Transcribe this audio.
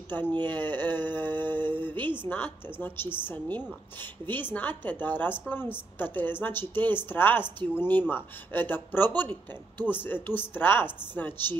Pitanje, vi znate, znači sa njima, vi znate da rasplamstate, znači te strasti u njima, da probudite tu strast, znači.